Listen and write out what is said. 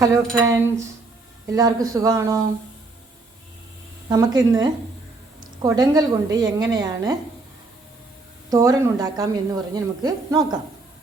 Hello friends, എല്ലാവർക്കും സുഖമാണോ? നമുക്കിന്ന് കൊടങ്കൽ കൊണ്ട് എങ്ങനെയാണ് തോരൻ ഉണ്ടാക്കാം എന്ന് പറഞ്ഞ് നമുക്ക് നോക്കാം.